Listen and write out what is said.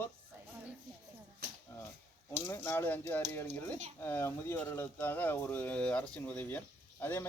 1 4 5 6 7ங்கிறது முதியவர்களுக்காக ஒரு அரசின் உதவி எண். அதே மாதிரி.